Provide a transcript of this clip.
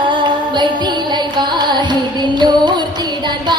വൈത്തിലായി വാഹിദിനോർത്തിടാൻ.